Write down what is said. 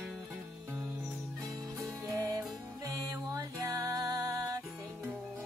Fiel no meu olhar, Senhor.